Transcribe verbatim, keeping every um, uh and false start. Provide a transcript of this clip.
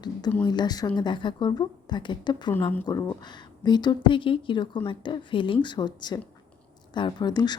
বৃদ্ধ মহিলার সঙ্গে দেখা করব, তাকে একটা প্রণাম করব। ভিতর থেকেই কীরকম একটা ফিলিংস হচ্ছে। তারপরের দিন।